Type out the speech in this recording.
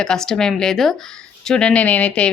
కష్టమేం లేదు. చూడండి, నేనైతే ఏ